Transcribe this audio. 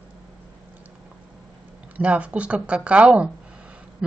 Да, вкус как какао.